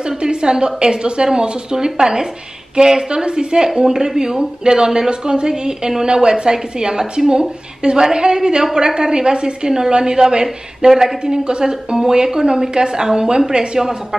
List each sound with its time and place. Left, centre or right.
0.2 s a woman's voice: right
10.9 s a woman's voice: centre